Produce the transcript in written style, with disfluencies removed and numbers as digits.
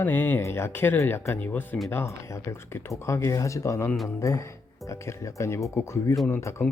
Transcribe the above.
안에 약해를 약간 입었습니다. 약을 그렇게 독하게 하지도 않았는데 약해를 약간 입었고 그 위로는 다.